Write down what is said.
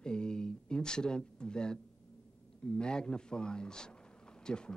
A incident that magnifies difference.